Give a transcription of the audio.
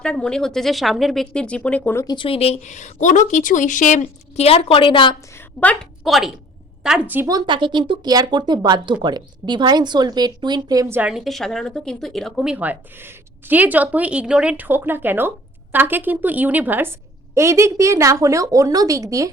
আপনার মনে হচ্ছে যে সামনের ব্যক্তির জীবনে কোনো কিছুই নেই, কোনো কিছুই সে কেয়ার করে না, বাট করে, তার জীবন তাকে কিন্তু কেয়ার করতে বাধ্য করে। Divine soulmate, twin flame জার্নিতে সাধারণত কিন্তু এরকমই হয়। যে যতই ইগনোরেন্ট হোক না কেন, তাকে কিন্তু ইউনিভার্স এই দিক দিয়ে না হলেও অন্য দিক দিয়ে।